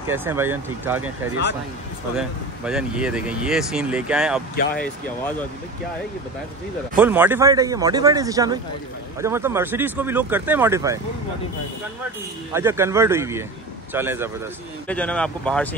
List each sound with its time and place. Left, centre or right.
0.0 s speech: centre
4.6 s speech: left
7.0 s speech: centre
12.5 s speech: centre
14.9 s speech: centre